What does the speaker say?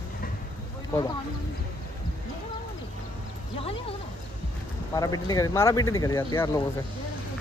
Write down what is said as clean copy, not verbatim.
कोई बात, मारा पीटी नहीं करी, मारा पीटी नहीं करी जाती यार लोगों से।